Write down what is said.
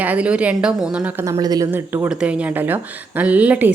അതിലൊരു രണ്ടോ മൂന്നെണ്ണമൊക്കെ നമ്മളിതിലൊന്ന് ഇട്ട് കൊടുത്തു കഴിഞ്ഞാണ്ടല്ലോ നല്ല.